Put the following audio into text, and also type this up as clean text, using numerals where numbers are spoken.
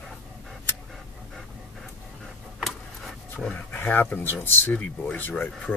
That's what happens when city boys write pro.